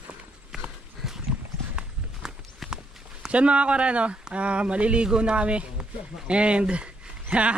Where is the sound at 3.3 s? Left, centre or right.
Right.